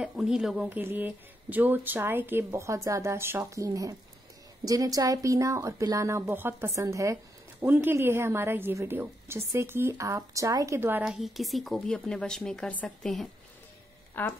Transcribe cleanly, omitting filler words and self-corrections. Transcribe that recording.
उन्हीं लोगों के लिए जो चाय के बहुत ज़्यादा शौकीन हैं, जिन्हें चाय पीना और पिलाना बहुत पसंद है, उनके लिए है हमारा ये वीडियो, जिससे कि आप चाय के द्वारा ही किसी को भी अपने वश में कर सकते हैं। आप।